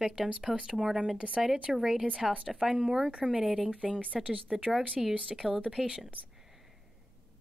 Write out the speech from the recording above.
Victims post-mortem and decided to raid his house to find more incriminating things such as the drugs he used to kill the patients.